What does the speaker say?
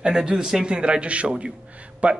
And then do the same thing that I just showed you. But